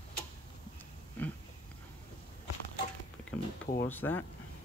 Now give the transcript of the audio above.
We can pause that.